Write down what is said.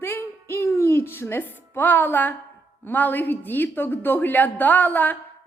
День і ніч не спала, малих діток доглядала.